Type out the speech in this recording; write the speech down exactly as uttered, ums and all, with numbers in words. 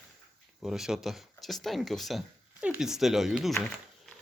В поросятах чистенько все. І підстеляю дуже.